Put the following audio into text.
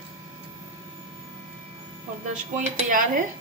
और दर्शकों ये तैयार है।